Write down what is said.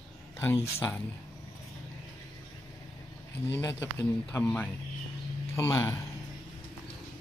ทางอีสาน อันนี้น่าจะเป็นทำใหม่ เข้ามา